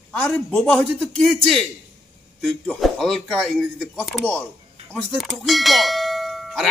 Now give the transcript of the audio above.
আরে বোবা হয়েছে তো কি হয়েছে, তুই একটু হালকা ইংরেজিতে কথা বল, আমার সাথে টকিং কর। আরে।